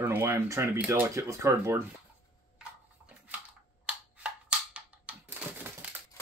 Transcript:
I don't know why I'm trying to be delicate with cardboard.